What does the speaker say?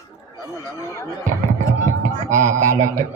Ka lơ̆k.